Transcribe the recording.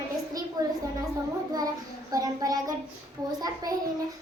માટે સ્ત્રી પુરુષોના સમૂહ દ્વારા પરંપરાગત પોશાક પહેરીને.